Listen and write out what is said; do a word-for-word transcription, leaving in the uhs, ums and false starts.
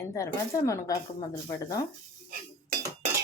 తర్వాత మునగాకు మొదలు పెడదాం.